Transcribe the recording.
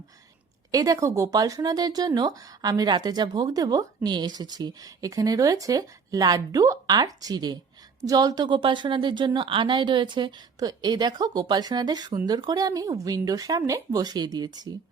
এই দেখো, গোপাল সোনাদের জন্য আমি রাতে যা ভোগ দেব নিয়ে এসেছি। এখানে রয়েছে লাড্ডু আর চিড়ে। জল তো গোপাল সোনাদের জন্য আনাই রয়েছে। তো এই দেখো, গোপাল সোনাদের সুন্দর করে আমি উইন্ডোর সামনে বসিয়ে দিয়েছি।